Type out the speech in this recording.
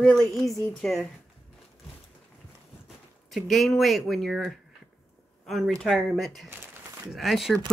Really easy to gain weight when you're on retirement, because I sure put